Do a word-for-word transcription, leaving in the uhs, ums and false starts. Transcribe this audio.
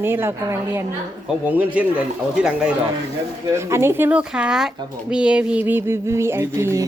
นี่เรากำลังเรียนอยู่ ของผมเงินเส้นเดี๋ยวเอาที่หลังได้ดอก อันนี้คือลูกค้า ครับผม V I P V V V I P.